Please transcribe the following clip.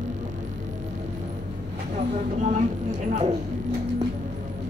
Ya, kalau mama enak.